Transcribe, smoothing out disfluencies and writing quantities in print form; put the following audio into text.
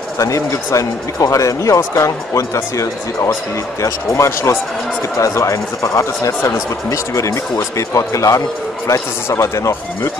Daneben gibt es einen Micro-HDMI-Ausgang und das hier sieht aus wie der Stromanschluss. Es gibt also ein separates Netzteil und es wird nicht über den Micro-USB-Port geladen. Vielleicht ist es aber dennoch möglich.